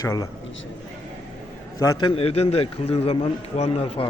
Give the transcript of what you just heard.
İnşallah. İnşallah. Zaten evden de kıldığın zaman puanlar falan.